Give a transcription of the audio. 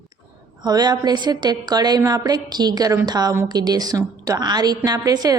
હવે આપણે છે તે કઢાઈમાં આપણે ઘી ગરમ થવા મૂકી દઈશું. તો આ રીતના આપણે છે.